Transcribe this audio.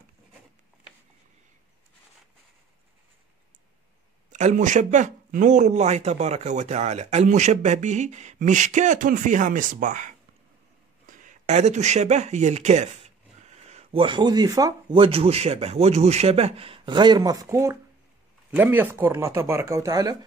المشبه نور الله تبارك وتعالى، المشبه به مشكاة فيها مصباح. أداة الشبه هي الكاف، وحذف وجه الشبه، وجه الشبه غير مذكور، لم يذكر الله تبارك وتعالى.